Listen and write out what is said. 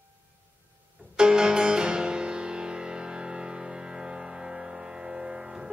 (no speech)